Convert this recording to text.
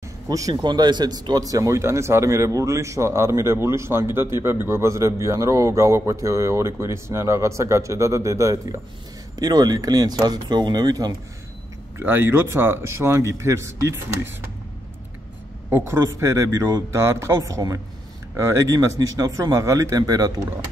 გუშინ მქონდა ესეთი სიტუაცია, მოიტანეს არმირებული შლანგი და ტიპები გვებაზრებიან, რომ გავაკვეთე ორი კვირის წინა რაღაცა გაჭედა და დედა ეტირა. პირველი კლიენტს რაზეც ვეუბნებით, ანუ აი როცა შლანგი ფერს იცვლის, ოქროს ფერები რო დაარტყავს ხოლმე, ეგ იმას ნიშნავს, რომ მაღალი ტემპერატურაა.